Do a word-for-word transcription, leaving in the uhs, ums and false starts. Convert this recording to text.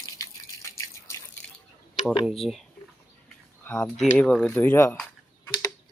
পরে যে হাত দিয়ে এভাবে ধইরা।